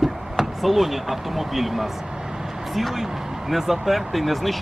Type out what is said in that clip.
В салоні автомобіль у нас цілий, не затертий, не знищений.